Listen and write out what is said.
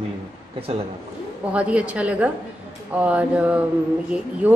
कैसा लगा आपको? बहुत ही अच्छा लगा और ये।